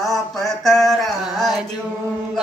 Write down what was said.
करा दूंगा।